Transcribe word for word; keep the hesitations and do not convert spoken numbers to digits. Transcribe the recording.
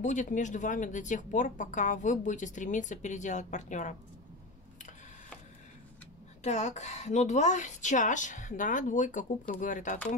Будет между вами до тех пор, пока вы будете стремиться переделать партнера. Так, но два чаш, да, двойка кубков говорит о том,